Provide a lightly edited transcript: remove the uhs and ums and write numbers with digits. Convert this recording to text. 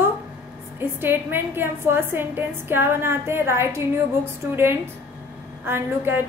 Statement के हम first sentence क्या बनाते हैं? Write in your book students and look at.